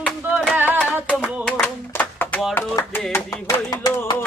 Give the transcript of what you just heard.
সুন্দর এক মন, বড় দেরি হইল।